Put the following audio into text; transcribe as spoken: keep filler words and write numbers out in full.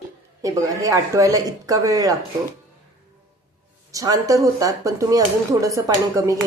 हे बघा, हे आटवायला इतका वेळ लागतो. छान तर होतात, पण तुम्ही अजून थोडंसं पाणी कमी.